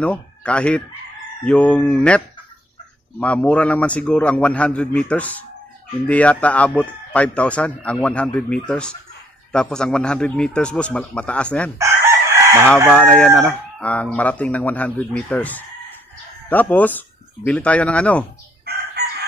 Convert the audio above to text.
No? Kahit yung net, mamura lang man siguro ang 100 meters. Hindi yata abot 5,000 ang 100 meters. Tapos ang 100 meters, boss, mataas na yan. Mahaba na yan, ano, ang marating ng 100 meters. Tapos, bili tayo ng ano,